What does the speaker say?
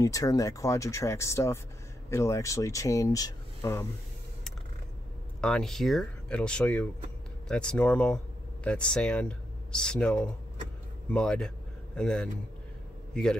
You turn that Quadratrac stuff, it'll actually change on here. It'll show you that's normal, that's sand, snow, mud, and then you get a